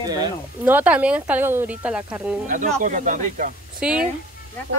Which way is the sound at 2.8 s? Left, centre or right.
Right.